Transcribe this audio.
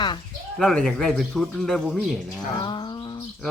เราเลยอยากได้เป็นชุดมันได้บ่มีนะ อ๋อ